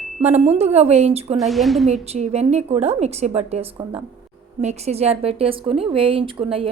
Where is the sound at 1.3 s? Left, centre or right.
Centre.